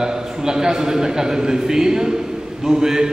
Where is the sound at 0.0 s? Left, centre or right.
Right.